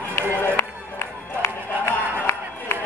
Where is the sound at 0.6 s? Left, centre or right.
Left.